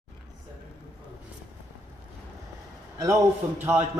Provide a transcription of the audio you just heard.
Hello from Taj.